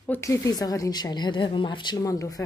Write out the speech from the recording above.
والتلفزه غادي نشعلها دابا، ما عرفتش المنظوفه.